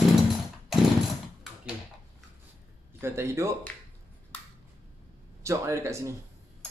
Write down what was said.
Okey. Jika tak hidup, cok dia dekat sini.